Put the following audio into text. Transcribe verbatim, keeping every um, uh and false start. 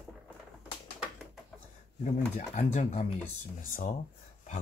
이러면 이제 안정감이 있으면서.